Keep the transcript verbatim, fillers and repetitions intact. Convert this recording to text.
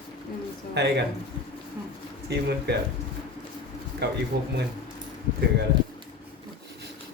หนึ่งสอง ให้กัน สี่หมื่นแปด กับอีกหกหมื่นถือกันแล้ว